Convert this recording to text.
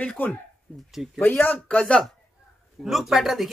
बिल्कुल ठीक है। भैया गजब लुक पैटर्न देखिए।